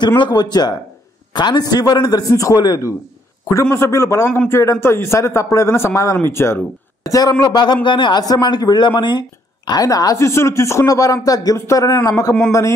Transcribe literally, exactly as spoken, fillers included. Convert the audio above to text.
తిరుమలకు వచ్చా, కానీ శ్రీవారిని దర్శించుకోలేదు. కుటుంబ సభ్యులు బలవంతం చేయడంతో ఈసారి తప్పలేదని సమాధానమిచ్చారు. ప్రచారంలో భాగంగానే ఆశ్రమానికి వెళ్లామని, ఆయన ఆశీస్సులు తీసుకున్న వారంతా గెలుస్తారనే నమ్మకం ఉందని.